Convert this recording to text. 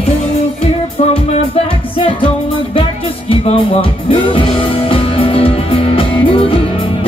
Feel fear upon my back, said don't look back, just keep on walking. Ooh, ooh.